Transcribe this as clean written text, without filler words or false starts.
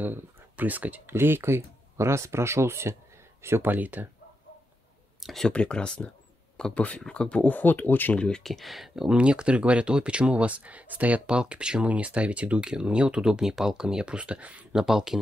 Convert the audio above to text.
прыскать. Лейкой раз прошелся, все полито. Все прекрасно. Как бы уход очень легкий. Некоторые говорят: ой, почему у вас стоят палки, почему не ставите дуги? Мне вот удобнее палками, я просто на палки.